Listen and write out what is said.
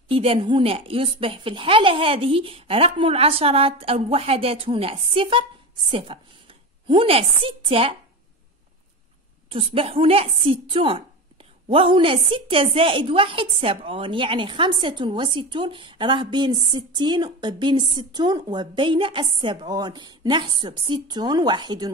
إذا هنا يصبح في الحالة هذه رقم العشرات أو الوحدات هنا 0 0. هنا 6 تصبح هنا 60، وهنا 6 زائد 1 70، يعني 65 راه بين 60 وبين 70. نحسب 60 1.